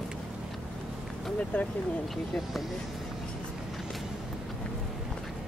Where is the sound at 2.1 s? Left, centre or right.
Centre.